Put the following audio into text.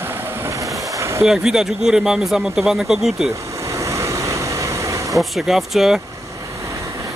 Tu jak widać u góry mamy zamontowane koguty ostrzegawcze.